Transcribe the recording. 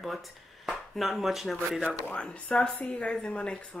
But not much never did I go on. So I'll see you guys in my next one.